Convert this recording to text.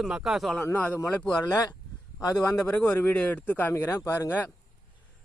மக்காசோளம் இன்னும் அது முளைப்பு வரல. அது வந்த பிறகு ஒரு வீடியோ எடுத்து காமிக்கிறேன் பாருங்கள்.